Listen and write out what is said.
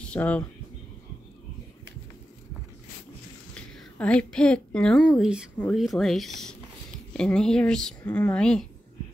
So I picked no release, and here's my.